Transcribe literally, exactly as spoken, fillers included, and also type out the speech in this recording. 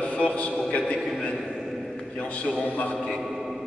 Force aux catéchumènes qui en seront marqués.